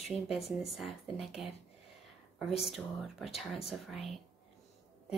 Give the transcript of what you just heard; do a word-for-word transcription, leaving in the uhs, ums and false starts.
Stream beds in the south, the Negev, are restored by torrents of rain.